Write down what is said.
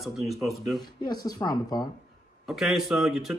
Something you're supposed to do? Yes, it's frowned upon. Okay, so you took